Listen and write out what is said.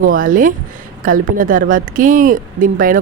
కలిపిన తర్వాతకి దీనిపైన.